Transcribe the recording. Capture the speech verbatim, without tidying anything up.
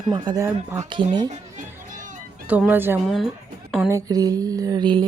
মাখাতে আর বাকি নেই। তোমরা যেমন অনেক রিল রিলে।